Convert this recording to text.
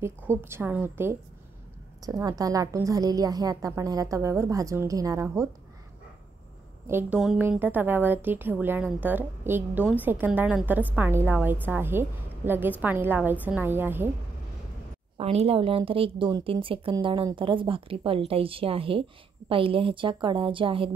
खूप छान होते. आता लाटून झालेली आहे. आता आपण ह्याला तव्यावर भाजून घेणार आहोत. 1-2 मिनटं तव्यावरती ठेवल्यानंतर 1-2 सेकंदानंतरच पाणी लावायचं आहे, लगेच पाणी लावायचं नाही आहे. पाणी लावल्यानंतर 1-2-3 सेकंदानंतरच भाकरी पलटायची आहे. पहिले ह्याच्या कडा ज्या आहेत.